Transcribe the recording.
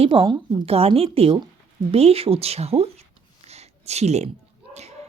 এবং গানেতেও বেশ উৎসাহ ছিলেন।